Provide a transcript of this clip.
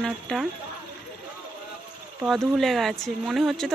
একটা পথ ভুলে গেছে মনে হচ্ছে। তো।